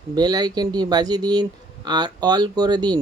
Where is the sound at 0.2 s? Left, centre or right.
Centre.